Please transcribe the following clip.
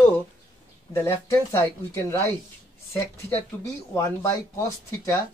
So the left hand side we can write sec theta to be 1 by cos theta.